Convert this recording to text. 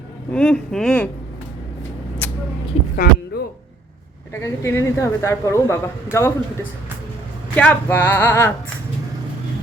হুম হুম কি কাণ্ড! এটাকে আগে টেনে নিতে হবে, তারপর। ও বাবা, জবা ফুল ফুটেছে, ক্যা বাত!